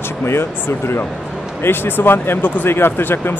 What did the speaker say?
Çıkmayı sürdürüyor. HTC One M9 ile ilgili aktaracaklarımız.